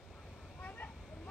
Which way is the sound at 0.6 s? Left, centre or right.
Left.